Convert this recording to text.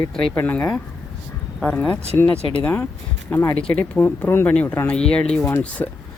Try பண்ணுங்கள். பாருங்கள், சின்ன செடி தான். நம்ம அடிக்கடி ப்ரூன் பண்ணி விட்றணும், இயர்லி ஒன்ஸ்.